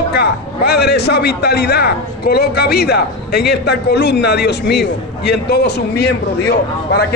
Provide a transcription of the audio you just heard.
Padre, esa vitalidad, coloca vida en esta columna, Dios mío, y en todos sus miembros, Dios, para que